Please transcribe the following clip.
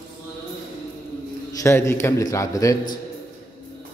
الشقة دي كاملة العدادات.